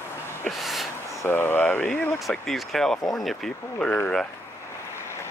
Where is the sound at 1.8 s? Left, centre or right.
Centre.